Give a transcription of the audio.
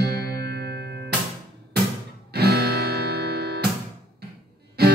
(no speech)